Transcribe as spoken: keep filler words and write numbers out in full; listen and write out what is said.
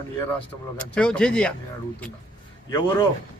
ఏ రాష్ట్రంలో కానీ చట్టం ఉందా అని నేను అడుగుతున్నా. ఎవరో.